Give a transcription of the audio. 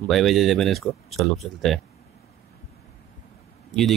Bye bye दे दिया मैंने इसको। चलो चलते हैं। ये।